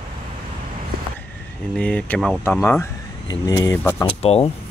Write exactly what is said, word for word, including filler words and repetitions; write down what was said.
Ini kemah utama, ini batang pole.